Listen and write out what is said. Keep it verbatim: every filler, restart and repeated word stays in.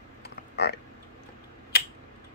All right.